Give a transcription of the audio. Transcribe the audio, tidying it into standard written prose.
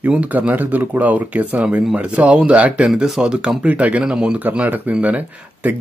ಈ ಒಂದು ಕರ್ನಾಟಕದಲ್ಲೂ ಕೂಡ ಅವರು ಕೇಸನ್ನ ವಿನ್ ಮಾಡಿದ್ರು. ಸೊ ಆ ಒಂದು ಆಕ್ಟ್ ಏನಿದೆ, ಸೊ ಅದು ಕಂಪ್ಲೀಟ್ ಆಗಿನೇ ನಮ್ಮ ಒಂದು ಕರ್ನಾಟಕದಿಂದಾನೇ.